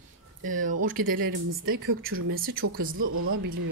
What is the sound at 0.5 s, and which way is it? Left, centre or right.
Speech, right.